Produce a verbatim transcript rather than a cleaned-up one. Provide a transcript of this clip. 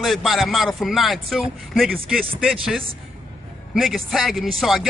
Live by that motto from nine two. Niggas get stitches. Niggas tagging me, so I